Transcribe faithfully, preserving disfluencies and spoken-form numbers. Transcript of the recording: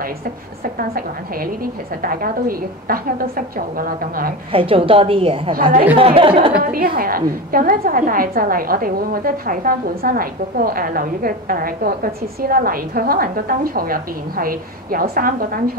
例如熄熄燈、熄冷氣呢啲，其實大家都已經大家都識做㗎啦，咁樣。係做多啲嘅，係咪？係啦，呢個要做多啲係啦。咁咧就係，但係就嚟我哋會唔會即係睇翻本身嚟嗰個誒樓宇嘅誒個個設施啦？例如佢可能個燈槽入邊係有三個燈槽。